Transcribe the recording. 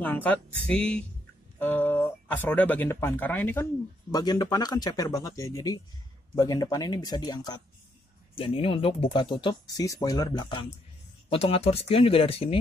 Ngangkat si as roda bagian depan, karena ini kan bagian depannya kan ceper banget ya, jadi bagian depan ini bisa diangkat. Dan ini untuk buka tutup si spoiler belakang. Untuk ngatur spion juga dari sini.